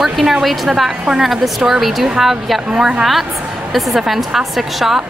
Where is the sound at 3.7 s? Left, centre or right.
Centre.